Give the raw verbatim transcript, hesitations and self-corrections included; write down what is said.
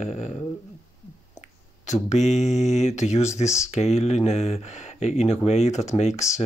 to be to use this scale in a in a way that makes.